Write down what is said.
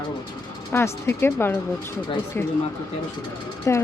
5 থেকে 12 বছর। ওকে, মাত্র 1300 টাকা।